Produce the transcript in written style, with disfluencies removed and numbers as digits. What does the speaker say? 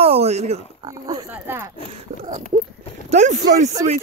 You walk like that. Don't throw sweets.